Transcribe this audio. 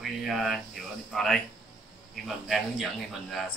Cái nhựa vào đây. Khi mình đang hướng dẫn thì mình.